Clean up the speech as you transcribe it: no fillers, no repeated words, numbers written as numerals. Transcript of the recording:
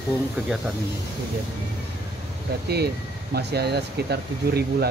Kegiatan ini. Kegiatan ini. Berarti masih ada sekitar 7.000 lagi.